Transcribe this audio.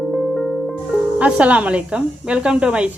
அஸ்ஸலாமு அலைக்கும். Welcome to my